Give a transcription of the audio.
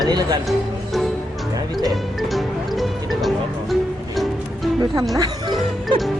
อันนี้แล้วกัน เดี๋ยวให้พิเศษ คิดไป200พอ ดูทำหน้า